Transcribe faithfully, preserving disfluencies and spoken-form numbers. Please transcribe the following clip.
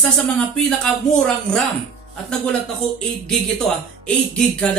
Isa sa mga pinakamurang RAM. At nagulat ako, eight gig ito ah. eight gig kada